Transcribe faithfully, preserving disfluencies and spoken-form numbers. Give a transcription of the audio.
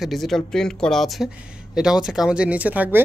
Digital print করা আছে। এটা হচ্ছে কামিজের নিচে থাকবে।